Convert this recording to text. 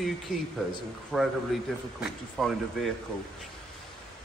Keepers, incredibly difficult to find a vehicle.